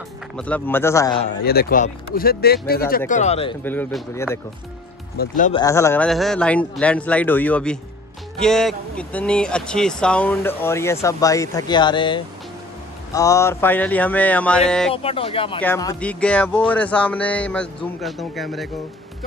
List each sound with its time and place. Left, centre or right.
0.4 s speech: centre
1.2 s speech: left
3.6 s speech: centre
5.1 s speech: left
5.6 s speech: centre
15.0 s speech: centre